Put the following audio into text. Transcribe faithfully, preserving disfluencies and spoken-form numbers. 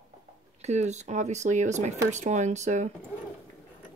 Because it was, obviously it was my first one, so.